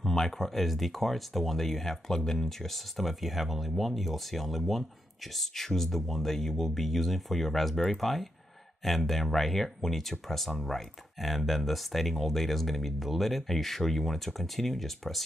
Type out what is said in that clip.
Micro SD cards, the one that you have plugged in into your system. If you have only one, you'll see only one. Just choose the one that you will be using for your Raspberry Pi. And then right here, we need to press on write. And then the stating all data is going to be deleted. Are you sure you wanted to continue? Just press